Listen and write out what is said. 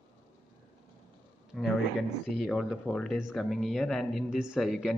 Now you can see all the folders coming here, and in this you can